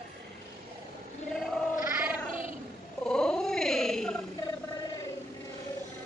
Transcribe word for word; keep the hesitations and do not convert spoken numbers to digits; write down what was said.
Uy!